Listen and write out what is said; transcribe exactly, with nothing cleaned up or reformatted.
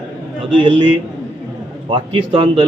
ಅದು ಎಲ್ಲಿ? ಪಾಕಿಸ್ತಾನದಲ್ಲಿ.